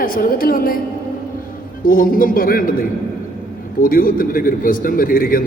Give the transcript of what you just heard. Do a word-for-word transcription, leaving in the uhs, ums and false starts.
സ്വർഗത്തിൽ വന്നേ? ഒന്നും പറയണ്ടെന്നേ, പൊതുയോഗത്തിന്റെ ഇടയ്ക്ക് ഒരു പ്രശ്നം പരിഹരിക്കാൻ.